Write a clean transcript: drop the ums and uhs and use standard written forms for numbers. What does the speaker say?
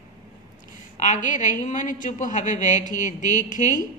आगे रहीमन चुप हवे बैठिए देखे।